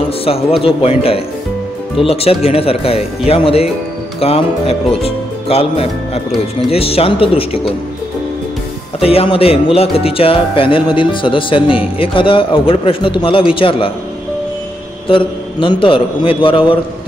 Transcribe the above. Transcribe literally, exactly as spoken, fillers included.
सहावा जो पॉईंट आहे तो लक्षात घेण्यासारखा आहे. यामध्ये काम approach, calm approach म्हणजे शांत दृष्टिकोन. आता यामध्ये मुलाखतीच्या पॅनेलमधील सदस्यांनी एखादा अवघड प्रश्न तुम्हाला विचारला तर नंतर उमेदवारावर.